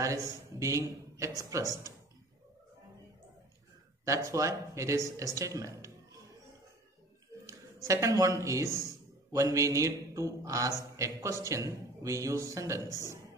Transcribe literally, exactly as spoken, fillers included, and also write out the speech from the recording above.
That is being expressed. That's why it is a statement. Second one is when we need to ask a question, we use sentence.